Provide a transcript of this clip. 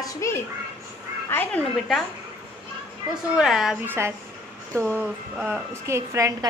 Ashvi, I don't know बेटा, वो सो रहा है अभी शायद। तो उसके एक फ्रेंड का।